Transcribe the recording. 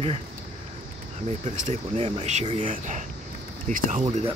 I may put a staple in there, I'm not sure yet. At least to hold it up.